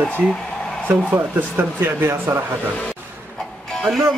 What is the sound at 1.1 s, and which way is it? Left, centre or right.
Speech, right.